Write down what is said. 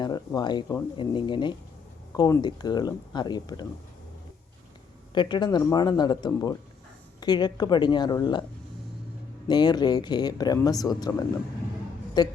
വായുകോൺ എന്നിങ്ങനെ കോൺ ദിക്കുകളും അറിയപ്പെടുന്നു. കെട്ടിട നിർമ്മാണം നടത്തുമ്പോൾ കിഴക്ക് പടിഞ്ഞാറുള്ള നേർരേഖയെ ബ്രഹ്മസൂത്രമെന്നും തെക്ക്.